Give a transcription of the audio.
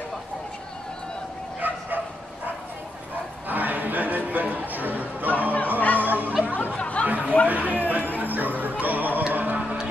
I'm an adventure dog. I'm an adventure dog.